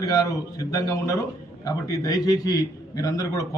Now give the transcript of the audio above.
గారు సిద్ధంగా ఉన్నారు. కాబట్టి దయచేసి మీరందరూ కూడా.